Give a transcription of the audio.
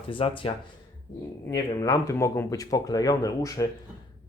Klimatyzacja, nie wiem, lampy mogą być poklejone, uszy.